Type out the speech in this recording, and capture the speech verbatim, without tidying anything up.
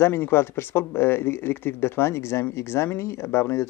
Inequality principle electric دەتوانین examine ی با بڵێین.